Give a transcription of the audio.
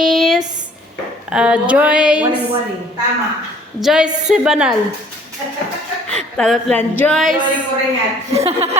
Joyce. Tama. Joyce Sibanal. Tarot lang. Joyce. Joy Kuringat.